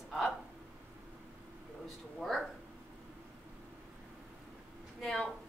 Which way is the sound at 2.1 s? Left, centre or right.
Centre.